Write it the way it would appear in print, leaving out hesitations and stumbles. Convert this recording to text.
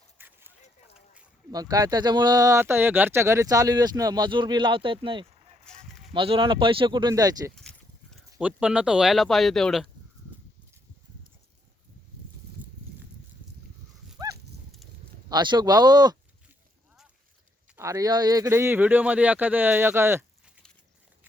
मग काय, त्याच्यामुळं आता हे घरच्या घरी चालू वेसणं, मजूर बी लावता येत नाही. मजुरांना पैसे कुठून द्यायचे? उत्पन्न तर व्हायला पाहिजे तेवढं. अशोक भाऊ, अरे या इकडे ही व्हिडिओमध्ये एखाद्या एका.